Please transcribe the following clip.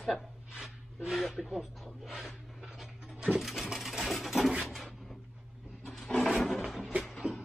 Det blir jättekonstigt om det.